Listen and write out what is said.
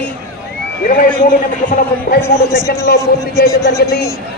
23 నిమిషముల 33 సెకండ్లో పూర్తి చేయడం జరిగింది.